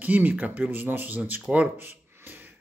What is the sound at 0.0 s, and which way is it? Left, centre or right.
Speech, right.